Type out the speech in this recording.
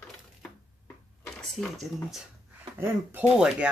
See, I didn't pull again.